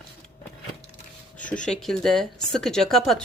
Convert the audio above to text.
Şu şekilde sıkıca kapatıyorum.